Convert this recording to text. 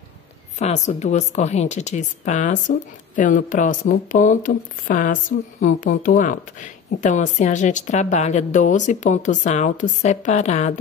Faço duas correntes de espaço, venho no próximo ponto, faço um ponto alto. Então, assim, a gente trabalha 12 pontos altos separados.